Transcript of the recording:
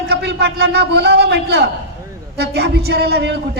कपिल पाटलांना बोलावं म्हटलं तर त्या बिचाऱ्याला वेळ कुठे?